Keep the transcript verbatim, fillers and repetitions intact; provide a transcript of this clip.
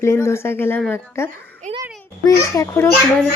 Plane dosa খেলাম একটা। বেশ এখনও সময়।